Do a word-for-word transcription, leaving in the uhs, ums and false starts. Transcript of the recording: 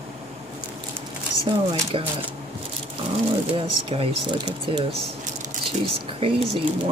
So I got all of this, guys. Look at this. She's crazy.